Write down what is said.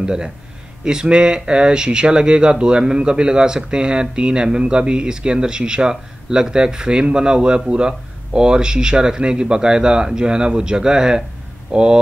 अंदर है। इसमें शीशा लगेगा, 2 mm का भी लगा सकते हैं, 3 mm का भी इसके अंदर शीशा लगता है। एक फ्रेम बना हुआ है पूरा और शीशा रखने की बाकायदा जो है ना वो जगह है। और।